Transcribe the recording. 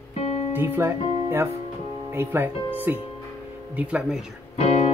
D flat, F, A flat, C, D flat major.